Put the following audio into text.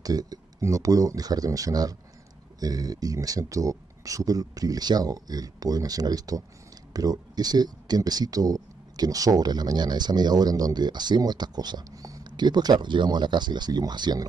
No puedo dejar de mencionar, y me siento súper privilegiado el poder mencionar esto, pero ese tiempecito que nos sobra en la mañana, esa media hora en donde hacemos estas cosas, que después, claro, llegamos a la casa y las seguimos haciendo.